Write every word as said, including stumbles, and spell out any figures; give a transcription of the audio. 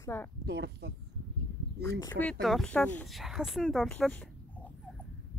Дурлал. Ийм Бүтэлгүй дурлал, шархалсан дурлал.